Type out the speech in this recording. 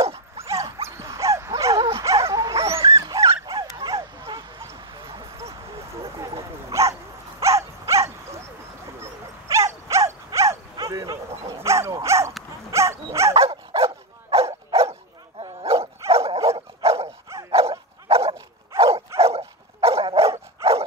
Gino, Gino.